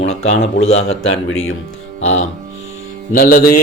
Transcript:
உனக்கான பொழுதாகத்தான் விடியும். ஆம், நல்லதே.